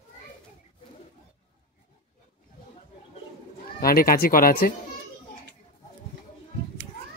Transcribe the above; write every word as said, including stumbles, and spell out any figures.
গাড়ি কাঁচি করা আছে।